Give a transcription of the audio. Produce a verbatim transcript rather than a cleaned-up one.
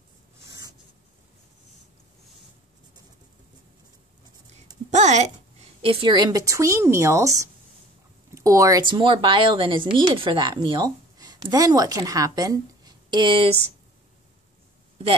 But if you're in between meals, or it's more bile than is needed for that meal, then what can happen is that